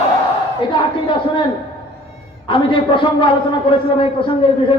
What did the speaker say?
এটা আকীদা। শুনেন, আমি যে প্রসঙ্গ আলোচনা করেছিলাম এই প্রসঙ্গের বিষয়।